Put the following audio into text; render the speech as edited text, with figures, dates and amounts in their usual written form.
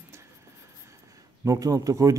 Nokta nokta koydum.